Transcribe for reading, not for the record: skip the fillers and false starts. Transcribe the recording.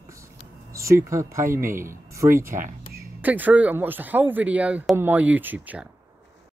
SuperPayMe, free cash. Click through and watch the whole video on my YouTube channel.